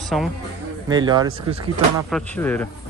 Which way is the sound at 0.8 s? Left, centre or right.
Centre.